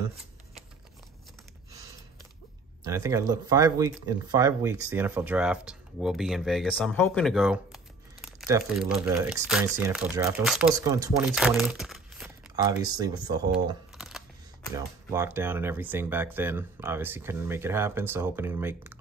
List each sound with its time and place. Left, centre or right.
2.8 s speech: centre
10.7 s speech: centre
12.5 s speech: centre
13.9 s camera: centre
14.8 s speech: centre